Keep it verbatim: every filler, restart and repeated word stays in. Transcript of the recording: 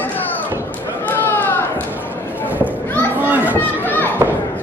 Come on.